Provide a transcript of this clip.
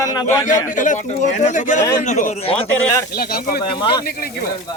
72.